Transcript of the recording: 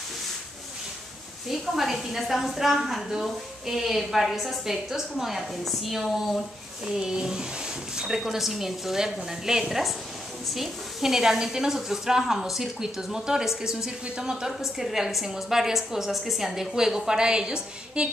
Sí, con Valentina estamos trabajando varios aspectos como de atención, reconocimiento de algunas letras, ¿sí? Generalmente nosotros trabajamos circuitos motores. ¿Qué es un circuito motor? Pues que realicemos varias cosas que sean de juego para ellos y